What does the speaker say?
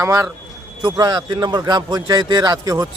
আমার চোপড়া 3 নম্বর গ্রাম পঞ্চায়েতের আজকে হচ্ছে।